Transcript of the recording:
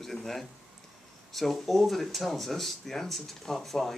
In there. So all that it tells us, the answer to part 5.